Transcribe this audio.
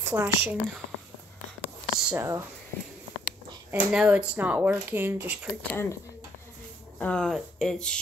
Flashing. So, and no, it's not working. Just pretend it's